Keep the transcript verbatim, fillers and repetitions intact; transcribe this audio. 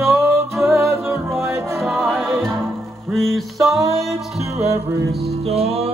Know there's a right side, three sides to every story.